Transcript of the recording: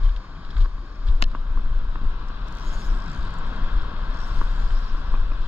(no speech)